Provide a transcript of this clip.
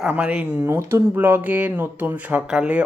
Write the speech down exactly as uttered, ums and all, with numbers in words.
আমার এই নতুন ব্লগে নতুন সকালে।